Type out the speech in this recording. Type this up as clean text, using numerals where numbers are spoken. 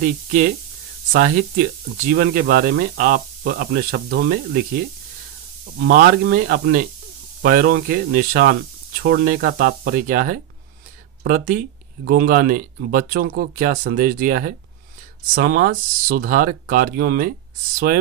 के साहित्य जीवन के बारे में आप अपने शब्दों में लिखिए। मार्ग में अपने पैरों के निशान छोड़ने का तात्पर्य क्या है? प्रति गोंगा ने बच्चों को क्या संदेश दिया है? समाज सुधार कार्यों में स्वयं।